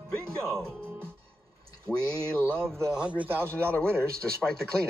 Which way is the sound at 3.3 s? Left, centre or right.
Right.